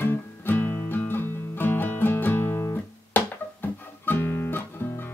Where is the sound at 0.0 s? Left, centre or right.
Left.